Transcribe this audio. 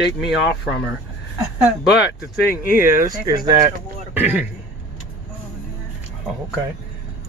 Shake me off from her. But the thing is that Oh, okay.